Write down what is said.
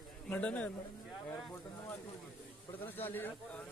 ഇങ്ങോട്ട് തന്നെ.